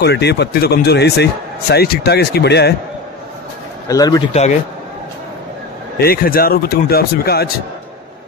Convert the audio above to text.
Quality है, पत्ती तो कमजोर है ही सही, साइज ठीक ठाक है इसकी, बढ़िया है, कलर भी ठीक ठाक है। 1000 रुपये प्रति क्विंटल आपसे बिका आज।